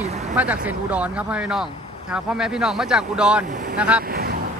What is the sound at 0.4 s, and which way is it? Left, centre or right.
Speech, centre.